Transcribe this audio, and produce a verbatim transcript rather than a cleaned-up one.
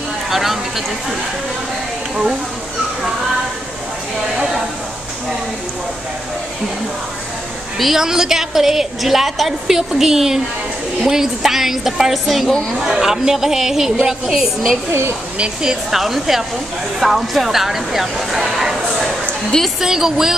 Hold on, because just Oh. Okay. Be on the lookout for that. July thirty-fifth again. Wings and Things, the first single. Mm-hmm. I've never had hit records. next Hit, next hit, next hit, Salt and Pepper. Salt and Pepper. Salt and Pepper. This single will.